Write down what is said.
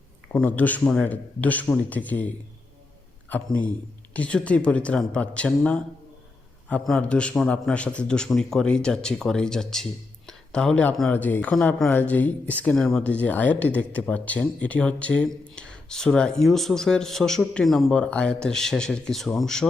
কোনো দুশ্মনের দুশ্মনী থেকে আপনি কিছুতেই পরিত্রাণ পাচ্ছেন না, আপনার দুশ্মন আপনার সাথে দুশ্মনী করেই যাচ্ছে, করেই যাচ্ছে, তাহলে এখন আপনারা যেই স্ক্রিনের মধ্যে যে আয়াতটি দেখতে পাচ্ছেন, এটি হচ্ছে সূরা ইউসুফের 66 নম্বর আয়াতের শেষের কিছু অংশ।